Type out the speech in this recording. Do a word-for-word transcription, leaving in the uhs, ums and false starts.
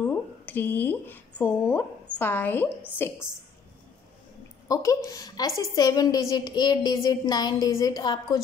Three four five six. Okay, ऐसे seven digit, eight digit, nine digit आपको।